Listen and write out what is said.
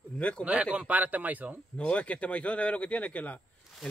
No es como No se compara este maizón. No, es que este maizón se ve lo que tiene, que el